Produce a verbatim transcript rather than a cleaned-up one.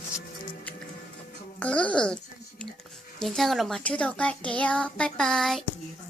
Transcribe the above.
Good. 영상으로 마치도록 할게요. 빠이빠이.